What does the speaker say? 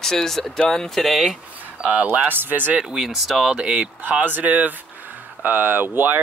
Is done today. Last visit, we installed a positive wire.